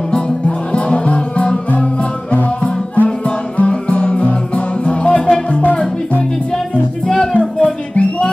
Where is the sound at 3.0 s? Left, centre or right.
Left.